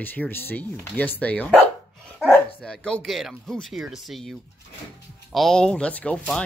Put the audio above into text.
He's here to see you. Yes, they are. Who is that? Go get him. Who's here to see you? Oh, let's go find.